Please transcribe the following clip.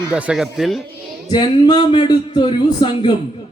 ദശകത്തിൽ ജന്മമെടുത്തൊരു സംഘം.